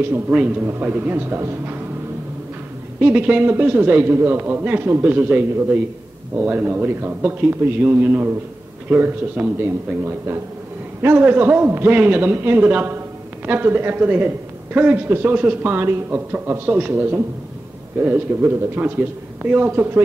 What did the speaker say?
Brains in the fight against us. He became the business agent, national business agent of the, oh, I don't know, what do you call it, Bookkeepers Union or clerks or some damn thing like that. In other words, the whole gang of them ended up, after they had purged the Socialist Party of socialism, that is, get rid of the Trotskyists, they all took trade.